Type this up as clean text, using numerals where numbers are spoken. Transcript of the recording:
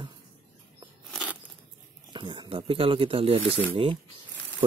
Nah, tapi kalau kita lihat di sini,